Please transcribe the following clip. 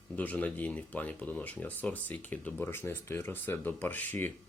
Дуже надійний в плані плодоношення сорт, стійкий до борошнистої роси, до парші.